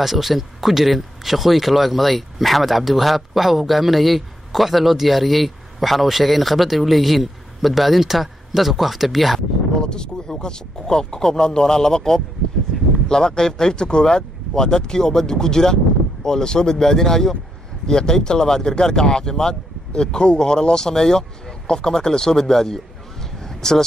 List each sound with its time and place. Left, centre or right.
0.0 s speech: centre
9.8 s a sound: left
10.4 s speech: left
12.7 s vehicle: centre
13.1 s speech: left
23.4 s vehicle: centre